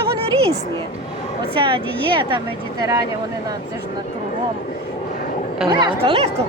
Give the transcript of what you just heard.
Вони різні. Оця дієта, медітеранія, вони це ж на кругом. Легко, легко.